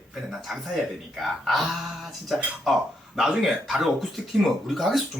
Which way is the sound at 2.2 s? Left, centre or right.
Centre.